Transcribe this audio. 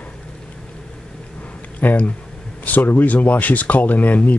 And so the reason why she's calling in